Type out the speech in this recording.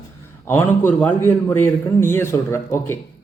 அவனுக்கு ஒரு வாழ்வியல் முறை இருக்குன்னு நீயே சொல்கிற, ஓகே.